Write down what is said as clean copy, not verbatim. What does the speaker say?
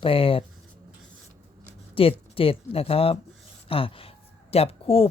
8 7 7 นะครับ จับคู่